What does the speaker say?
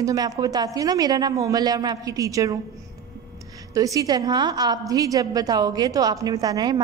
तो मैं आपको बताती हूँ ना, मेरा नाम मोमल है और मैं आपकी टीचर हूँ। तो इसी तरह आप भी जब बताओगे तो आपने बताना है।